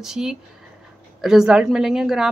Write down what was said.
अच्छी रिजल्ट मिलेंगे अगर आप।